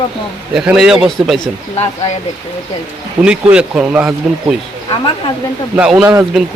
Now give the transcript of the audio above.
এখানে এই অবস্থায় পাইছেন? লাশ আয়া দেখতে ওইটাই। উনি কই এখন? ওনার হাজবেন্ড কই? আমার হাজবেন্ড তো না, ওনার হাজবেন্ড।